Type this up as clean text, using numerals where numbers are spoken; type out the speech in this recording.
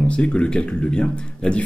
On sait que le calcul devient la différence.